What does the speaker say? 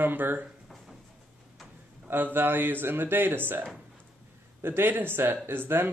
Number of values in the data set. The data set is then